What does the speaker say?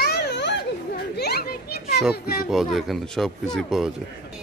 সব কিছু পাওয়া যায় এখানে, সব কিছুই পাওয়া যায়।